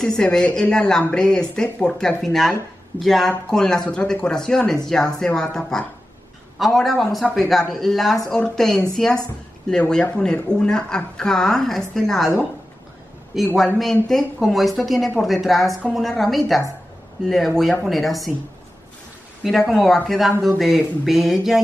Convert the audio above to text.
Si se ve el alambre este, porque al final ya con las otras decoraciones ya se va a tapar. Ahora vamos a pegar las hortensias. Le voy a poner una acá, a este lado. Igualmente, como esto tiene por detrás como unas ramitas, le voy a poner así. Mira cómo va quedando de bella.